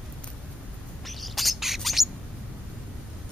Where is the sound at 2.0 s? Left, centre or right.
Centre.